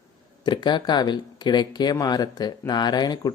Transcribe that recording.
തൃക്കാക്കാവിൽ കിഴക്കേമാരത്ത് നാരായണിക്കുട്ടി.